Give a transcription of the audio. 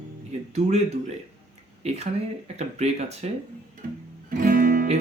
দূরে দূরে, এখানে একটা ব্রেক আছে।